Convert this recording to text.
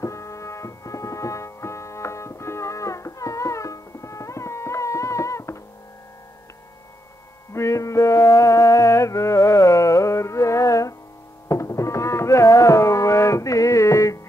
Ravani.